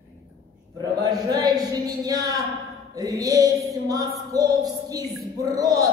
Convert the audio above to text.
Провожай же меня весь московский сброд.